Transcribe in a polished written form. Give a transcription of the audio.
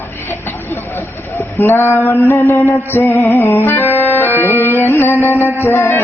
நான் ஒன்னு நினைச்சேன், நீ என்ன நினைச்ச?